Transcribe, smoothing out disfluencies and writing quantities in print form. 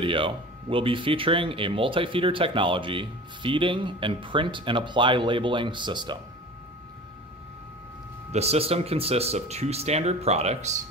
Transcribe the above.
Video will be featuring a Multifeeder technology feeding and print and apply labeling system. The system consists of two standard products.